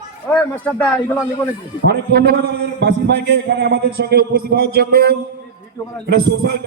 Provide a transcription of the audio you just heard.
ওই মাস্টার দা, এগুলো নিবো নাকি? অনেক ধন্যবাদ আমাদের বাসির ভাইকে এখানে আমাদের সঙ্গে উপস্থিত হওয়ার জন্য। এটা সোশ্যাল।